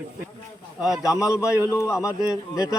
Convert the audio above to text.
জামাল ভাই হলো আমাদের নেতা।